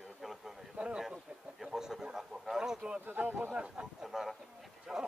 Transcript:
Telocvičnej jednote, kde pôsobil ako hráč, ako funkcionár.